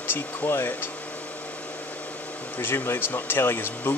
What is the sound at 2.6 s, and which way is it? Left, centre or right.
Speech, left.